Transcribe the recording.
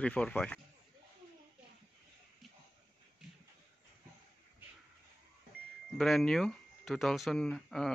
3, 4, 5. Brand new 2000.